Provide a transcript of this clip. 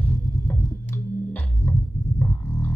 (no speech)